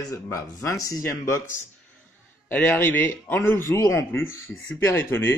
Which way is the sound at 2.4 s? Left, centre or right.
Left.